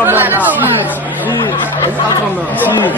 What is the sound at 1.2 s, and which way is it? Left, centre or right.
Speech, left.